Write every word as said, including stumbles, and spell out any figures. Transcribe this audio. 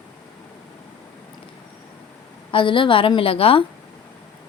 அதில் வரமிளகாய்.